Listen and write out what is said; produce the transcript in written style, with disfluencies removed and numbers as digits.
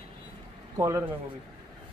Collar में वो भी।